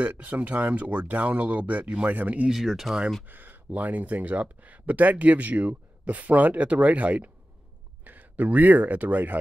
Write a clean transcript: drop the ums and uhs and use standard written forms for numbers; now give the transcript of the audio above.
Sometimes, or down a little bit, you might have an easier time lining things up. But that gives you the front at the right height, the rear at the right height.